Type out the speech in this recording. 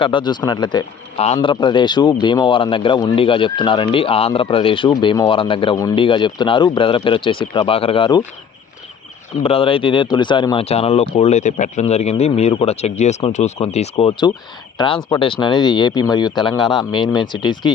Address చూసుకున్నట్లయితే ఆంధ్రప్రదేశ్ భీమవరం దగ్గర ఉండిగా చెప్తున్నారండి. ఆంధ్రప్రదేశ్ భీమవరం దగ్గర ఉండిగా చెప్తున్నారు. బ్రదర్ పేరు వచ్చేసి ప్రభాకర్ గారు. బ్రదర్ అయితే ఇదే తొలిసారి మన ఛానల్లో కోళ్ళు అయితే పెట్టడం జరిగింది. మీరు కూడా చెక్ చేసుకొని చూసుకొని తీసుకోవచ్చు. ట్రాన్స్పోర్టేషన్ అనేది ఏపీ మరియు తెలంగాణ మెయిన్ మెయిన్ సిటీస్కి.